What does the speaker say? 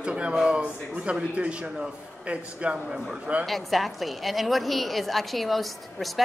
Talking about rehabilitation of ex-gang members, right? Exactly. And what he is actually most respected.